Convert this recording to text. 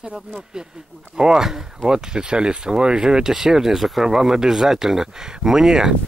Все равно первый год. О, вот специалист. Вы живете севернее, вам обязательно. Мне.